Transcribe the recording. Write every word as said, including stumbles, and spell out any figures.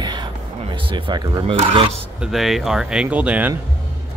Let me see if I can remove this. They are angled in.